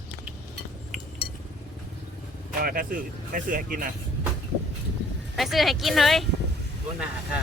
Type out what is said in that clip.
จอย ไปซื้อให้กินนะ ไปซื้อให้กินเฮ้ย หัวหน้าค่ะ